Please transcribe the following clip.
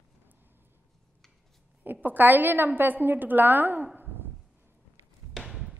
இப்போ கையிலேயே நம்ம பிசைஞ்சு விட்டுக்கலாம்.